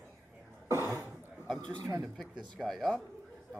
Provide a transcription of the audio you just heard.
I'm just trying to pick this guy up.